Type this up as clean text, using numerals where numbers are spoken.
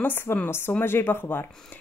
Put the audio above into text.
النص بالنص وما جايبه اخبار.